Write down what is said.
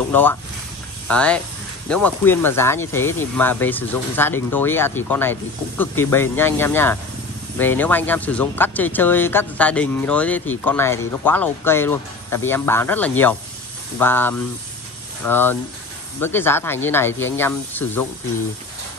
Đâu ạ. Đấy, nếu mà khuyên mà giá như thế thì mà về sử dụng gia đình thôi thì con này thì cũng cực kỳ bền nha anh em nha. Về nếu mà anh em sử dụng cắt chơi chơi, cắt gia đình thôi thì con này thì nó quá là ok luôn. Tại vì em bán rất là nhiều. Và với cái giá thành như này thì anh em sử dụng thì